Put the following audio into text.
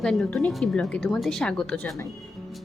নতুন একটি ব্লগে তোমাদের স্বাগত জানাই।